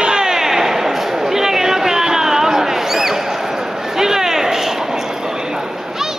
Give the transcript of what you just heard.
Sigue, que no queda nada, hombre. Sigue.